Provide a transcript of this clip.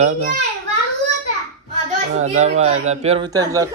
Да. Ворота! Давай, да, первый тайм.